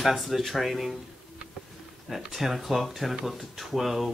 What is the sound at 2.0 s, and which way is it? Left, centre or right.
Speech, centre.